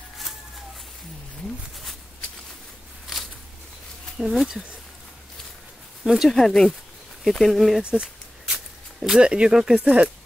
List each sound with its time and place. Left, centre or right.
4.2 s speech: centre
6.0 s speech: centre
6.3 s speech: centre
7.8 s a sound: centre
9.0 s speech: centre